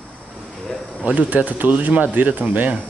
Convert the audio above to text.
Olha o teto todo de madeira também, ó.